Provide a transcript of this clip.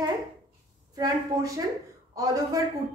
है front portion all over.